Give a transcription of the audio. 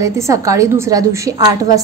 ती सकाळी दुसऱ्या दिवशी 8 वाजता.